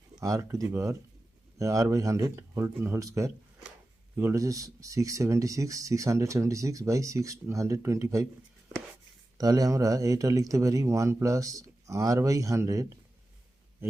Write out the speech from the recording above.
R to the power R by 100 whole square equal to 676, 676 by 625। তাহলে আমরা এইটা লিখতে পারি 1 plus R by 100।